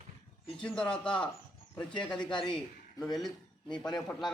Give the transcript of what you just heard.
ఇచ్చిన తర్వాత ప్రత్యేక అధికారి నువ్వు వెళ్ళి నీ పని ఎప్పట్లాగా.